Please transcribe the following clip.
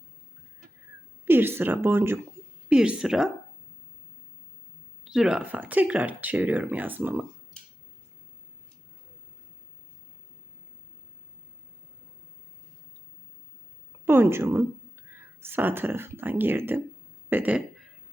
Bir sıra boncuk, bir sıra zürafa. Tekrar çeviriyorum yazmamı. Boncuğumun sağ tarafından girdim ve de